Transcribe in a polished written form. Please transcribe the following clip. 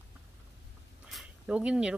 여기는 이렇게.